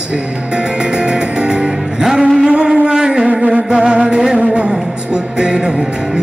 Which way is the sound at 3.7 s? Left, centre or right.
Right.